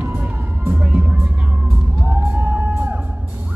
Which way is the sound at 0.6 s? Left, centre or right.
Centre.